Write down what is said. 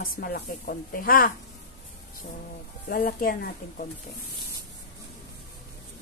Mas malaki konti ha. So, lalakihan natin konti.